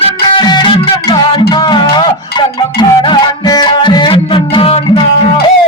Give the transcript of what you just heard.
நன்னே நன்னா நன்னம் தானே நானே நன்னா.